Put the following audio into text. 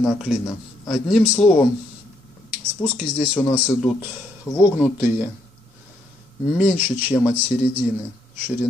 Клина. Одним словом, спуски здесь у нас идут вогнутые, меньше, чем от середины. Ширина.